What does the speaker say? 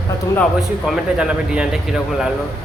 তা তোমরা অবশ্যই কমেন্টে জানাবে ডিজাইনটা কীরকম লাগলো।